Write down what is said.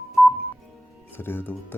ಸರಿಯಾದ ಉತ್ತರ.